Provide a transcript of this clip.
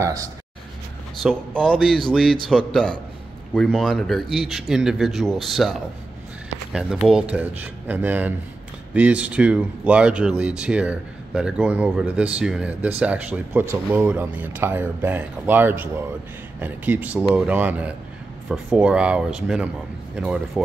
So all these leads hooked up, we monitor each individual cell and the voltage, and then these two larger leads here that are going over to this unit, this actually puts a load on the entire bank, a large load, and it keeps the load on it for 4 hours minimum in order for